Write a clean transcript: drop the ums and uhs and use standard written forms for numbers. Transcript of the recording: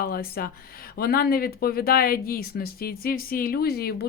Вона не відповідає дійсності. І ці всі ілюзії будуть.